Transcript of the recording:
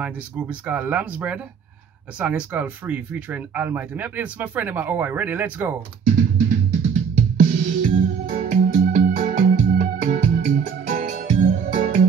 This group is called Lambsbread. The song is called Free, featuring Almighty. May I play this my friend in my OI. Ready? Let's go.